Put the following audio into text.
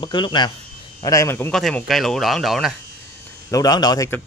Bất cứ lúc nào. Ở đây mình cũng có thêm một cây lựu đỏ Ấn Độ nè. Lựu đỏ Ấn Độ thì cực.